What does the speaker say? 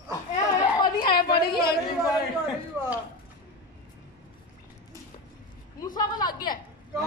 पानी आया, पानी आया। मूसा को लग गया।